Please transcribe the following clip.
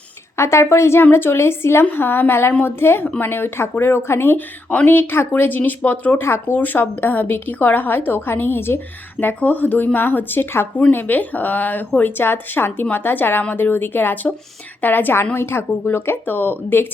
আর তারপর এই যে আমরা চলে এসেছিলাম মেলার মধ্যে, মানে ওই ঠাকুরের ওখানেই অনেক ঠাকুরের জিনিসপত্র, ঠাকুর সব বিক্রি করা হয়। তো ওখানেই এই যে দেখো দুই মা হচ্ছে ঠাকুর নেবে, হরিচাঁদ, শান্তিমাতা, যারা আমাদের ওদিকে আছো তারা জানো এই ঠাকুরগুলোকে। তো।